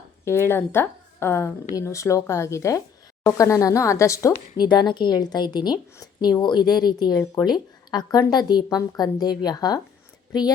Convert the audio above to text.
ಹೇಳಂಥ ಏನು ಶ್ಲೋಕ ಆಗಿದೆ. ಶ್ಲೋಕನ ನಾನು ಆದಷ್ಟು ನಿಧಾನಕ್ಕೆ ಹೇಳ್ತಾ ಇದ್ದೀನಿ, ನೀವು ಇದೇ ರೀತಿ ಹೇಳ್ಕೊಳ್ಳಿ. ಅಖಂಡ ದೀಪಂ ಕಂದೇವ್ಯಃ ಪ್ರಿಯ.